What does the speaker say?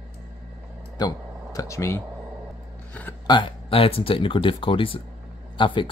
Don't touch me. Alright, I had some technical difficulties. I fixed.